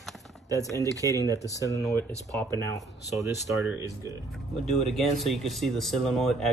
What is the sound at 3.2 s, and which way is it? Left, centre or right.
Speech, centre.